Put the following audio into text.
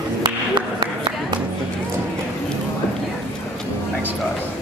Thanks, guys.